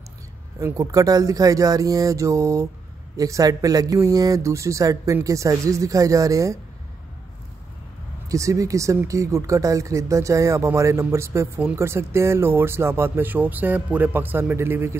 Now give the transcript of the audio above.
गुटका tile दिखाई जा रही हैं जो एक साइड पे लगी हुई हैं, दूसरी साइड पे इनके साइजेस दिखाए जा रहे हैं। किसी भी किस्म की गुटका टाइल ख़रीदना चाहें आप हमारे नंबर्स पे फ़ोन कर सकते हैं। लाहौर, इस्लामाबाद में शॉप्स हैं, पूरे पाकिस्तान में डिलीवरी की।